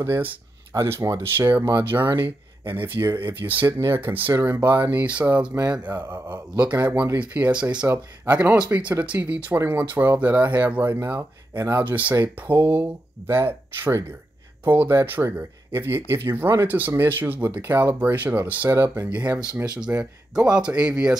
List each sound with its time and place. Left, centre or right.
0.0 s speech: right
3.6 s speech: right
6.9 s speech: right
7.2 s speech: right
18.7 s speech: right
19.0 s speech: right